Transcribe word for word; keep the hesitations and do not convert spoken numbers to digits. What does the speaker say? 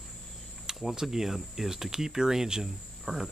Once again, is to keep your engine or